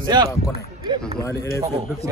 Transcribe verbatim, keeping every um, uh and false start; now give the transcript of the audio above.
N'est pas connaît. Wally, elle a fait beaucoup.